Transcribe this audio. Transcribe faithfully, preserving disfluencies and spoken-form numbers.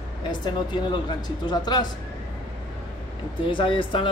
Este no tiene los ganchitos atrás. Entonces ahí están las